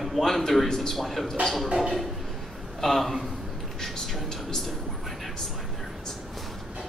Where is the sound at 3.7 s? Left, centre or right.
Centre.